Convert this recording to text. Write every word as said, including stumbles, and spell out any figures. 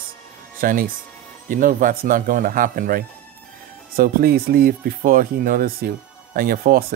Shanice, you know that's not going to happen, right? So please leave before he notices you and your forces.